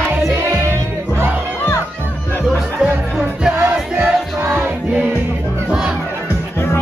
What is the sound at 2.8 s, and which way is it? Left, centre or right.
Music, centre.